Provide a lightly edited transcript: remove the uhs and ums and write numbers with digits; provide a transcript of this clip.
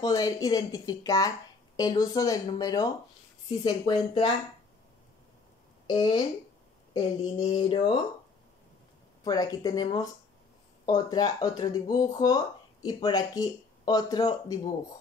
Poder identificar el uso del número si se encuentra en el dinero. Por aquí tenemos otro dibujo y por aquí otro dibujo.